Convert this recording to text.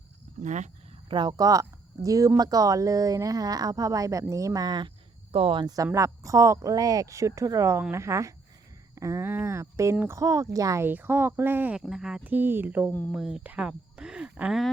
นะเราก็ยืมมาก่อนเลยนะคะ เอาผ้าใบแบบนี้มาก่อนสำหรับคอกแรกชุดทดลองนะคะ เป็นคอกใหญ่คอกแรกนะคะที่ลงมือทำ